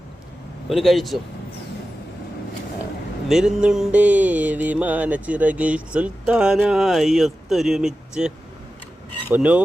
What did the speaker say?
ഒന്ന് കഴിച്ചോ. വരുന്നുണ്ടേ വിമാന ചിറകിൽ സുൽത്താനായി ഒത്തൊരുമിച്ച്. പൊന്നോ.